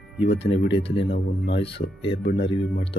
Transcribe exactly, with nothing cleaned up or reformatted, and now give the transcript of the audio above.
ಇವತ್ತಿನ ವಿಡಿಯೋದಲ್ಲಿ ನಾವು ನಾಯ್ಸ್ ಏರ್ಬಡ್ನ ರಿವ್ಯೂ ಮಾಡ್ತಾ.